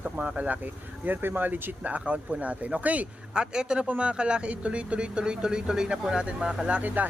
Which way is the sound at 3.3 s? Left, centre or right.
Centre.